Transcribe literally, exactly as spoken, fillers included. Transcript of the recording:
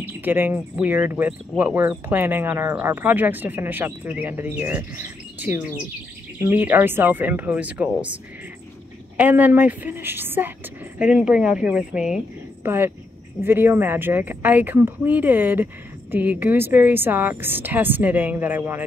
Getting weird with what we're planning on our, our projects to finish up through the end of the year to meet our self-imposed goals. And then my finished set. I didn't bring out here with me, but video magic. I completed the gooseberry socks test knitting that I wanted.